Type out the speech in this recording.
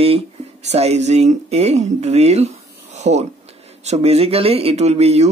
Resizing a drill hole. So basically it will be